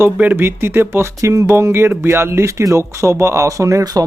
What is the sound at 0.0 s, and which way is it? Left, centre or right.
Speech, right.